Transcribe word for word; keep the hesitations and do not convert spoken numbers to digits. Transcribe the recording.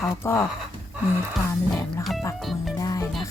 เขาก็มีความแหลมนะคะปักมือได้นะคะ